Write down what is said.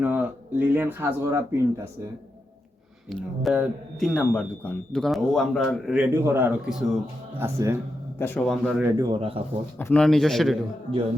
Linen খাজ করা print আছে। 3 নাম্বার দোকান। দোকান। ও আমরা রেডি করা আরো কিছু আছে, তা সব আমরা রেডি করা কাপড়। আপনার নিজস্ব রেডি?